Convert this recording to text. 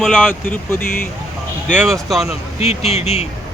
Tirupati Devasthanam TTD.